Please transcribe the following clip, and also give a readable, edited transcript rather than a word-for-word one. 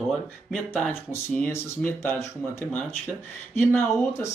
Metade com ciências, metade com matemática, e na outra